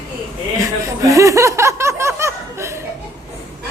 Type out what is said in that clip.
ए, नको का?